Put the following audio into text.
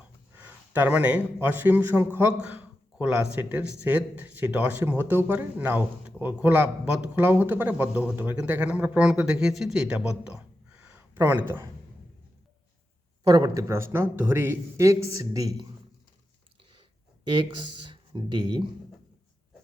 তার মানে অসীম সংখ্যক খোলা সেটের সেট, সেটা অসীম হতেও পারে, নাও খোলাও হতে পারে, বদ্ধ হতে পারে। কিন্তু এখানে আমরা প্রমাণ করে দেখিয়েছি যে এটা বদ্ধ, প্রমাণিত। পরবর্তী প্রশ্ন, ধরি x D, x D.